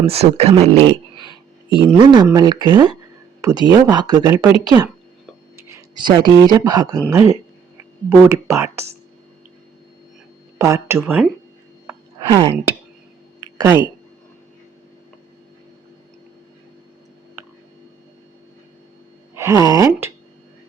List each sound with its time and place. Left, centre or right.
0.1 s speech: right; by 9.0 s centre
10.6 s speech: centre
11.9 s a sound: centre
19.3 s speech: centre